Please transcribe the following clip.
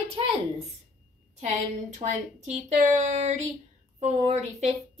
Tens. 10, 20, 30, 40, 50.